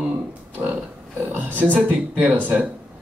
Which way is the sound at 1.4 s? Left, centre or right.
Right.